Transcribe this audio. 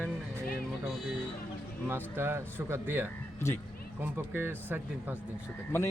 মোটামুটি মাছটা শুকা দিয়া জি। কমপক্ষে 4 দিন 5 দিন শুকা। মানে।